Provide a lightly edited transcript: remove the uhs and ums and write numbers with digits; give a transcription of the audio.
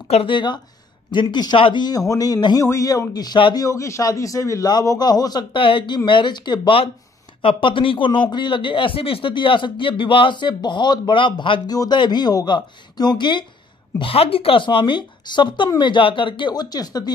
कर देगा। जिनकी शादी होनी नहीं हुई है उनकी शादी होगी, शादी से भी लाभ होगा। हो सकता है कि मैरिज के बाद पत्नी को नौकरी लगे, ऐसी भी स्थिति आ सकती है। विवाह से बहुत बड़ा भाग्योदय भी होगा, क्योंकि भाग्य का स्वामी सप्तम में जाकर के उच्च स्थिति।